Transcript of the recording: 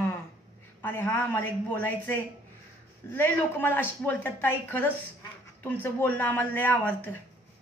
आणि हां, मला एक बोलायचं आहे. लय लोक मला अशी बोलतात, ताई खरंच तुमचं बोलणं आम्हाला लय आवडतं.